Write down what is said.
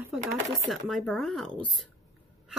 I forgot to set my brows.